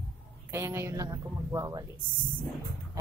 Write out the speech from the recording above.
Kaya ngayon lang ako magwawalis.